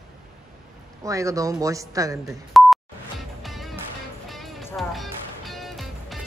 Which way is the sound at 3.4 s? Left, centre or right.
Centre.